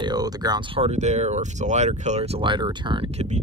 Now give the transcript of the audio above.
the ground's harder there, or if it's a lighter color, it's a lighter return. It could be